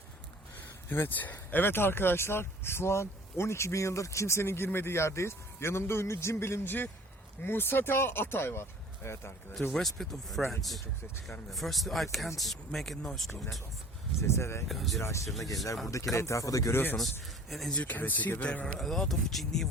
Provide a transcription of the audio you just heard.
Evet. Evet arkadaşlar, şu an 12 bin yıldır kimsenin girmediği yerdeyiz. Yanımda ünlü cin bilimci Musata Atay var. Evet arkadaşlar. The respect of friends. Öncelikle çok ses çıkarmayalım. First, I can't make a noise lots of. Sese ve incir ağaçlarına gelirler. Buradaki etrafı da görüyorsunuz. And as you can see, there are a lot of Geneva.